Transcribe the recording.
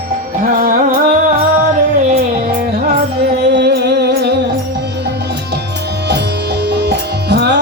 Hare Hare.